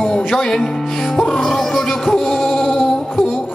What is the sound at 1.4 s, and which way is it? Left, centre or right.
Music, centre.